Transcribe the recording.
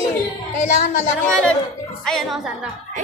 Kailangan malaki. Pero nga, Lord. Ay, ano, Sandra? Ay,